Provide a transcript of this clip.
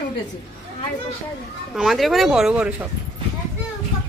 আমাদের ওখানে বড় বড় সব।